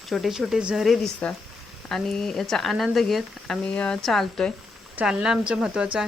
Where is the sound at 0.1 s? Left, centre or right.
Centre.